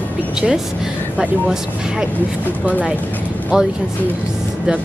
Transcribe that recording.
Pictures, but it was packed with people. Like, all you can see is the